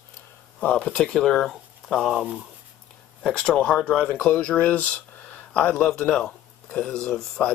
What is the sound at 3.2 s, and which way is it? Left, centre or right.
Speech, centre.